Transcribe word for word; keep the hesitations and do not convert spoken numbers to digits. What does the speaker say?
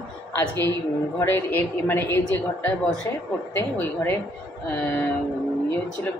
আজকে এই ঘরের মানে এই যে ঘরটায় বসে পড়তে, ওই ঘরে ইয়ে হচ্ছিলো।